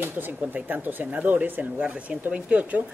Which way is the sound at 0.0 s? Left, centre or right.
Right.